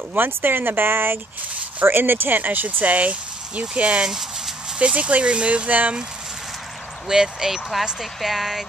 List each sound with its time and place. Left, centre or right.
0.1 s speech: right
4.0 s a sound: centre
4.7 s speech: right
7.1 s speech: centre